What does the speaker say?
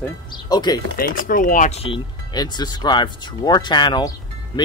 Okay, thanks for watching and subscribe to our channel.